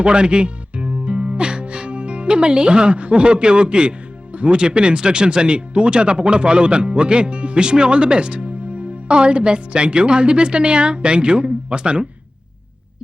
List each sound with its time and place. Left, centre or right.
0.0 s speech: right